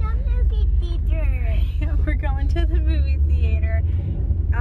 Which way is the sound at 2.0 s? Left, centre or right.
Centre.